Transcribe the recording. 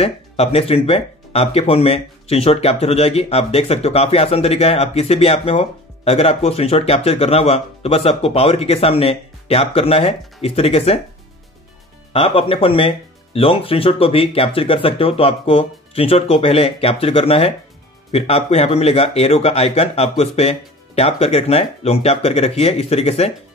अपने स्क्रीन पे आपके फोन में स्क्रीनशॉट कैप्चर हो जाएगी। आप देख सकते हो काफी आसान तरीका है। आप किसी भी ऐप में हो, अगर आपको स्क्रीनशॉट कैप्चर करना हुआ तो बस आपको पावर की के सामने टैप करना है इस तरीके से। आप अपने फोन में लॉन्ग स्क्रीनशॉट को भी कैप्चर कर सकते हो। तो आपको स्क्रीनशॉट को पहले कैप्चर करना है, फिर आपको यहाँ पे मिलेगा एरो का आइकन, आपको उस पर टैप करके रखना है, लॉन्ग टैप करके रखिए इस तरीके से।